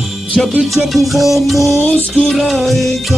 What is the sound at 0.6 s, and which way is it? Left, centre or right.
Music, centre.